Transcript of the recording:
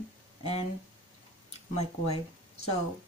and microwave. So.